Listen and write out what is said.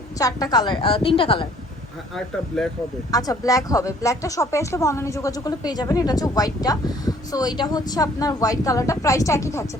চারটা কালার, তিনটা কালার। আরেকটা ব্ল্যাক হবে। আচ্ছা, ব্ল্যাক হবে। ব্ল্যাকটা শপে আসলে বা অনলাইনে যোগাযোগ করলে পেয়ে যাবেন। এটা হচ্ছে হোয়াইটটা। সো এটা হচ্ছে আপনার হোয়াইট কালারটা, প্রাইসটা একই থাকছে।